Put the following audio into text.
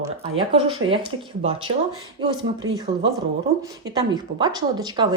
А я кажу, що я їх таких бачила. І ось ми приїхали в Аврору, і там їх побачила. Дочка.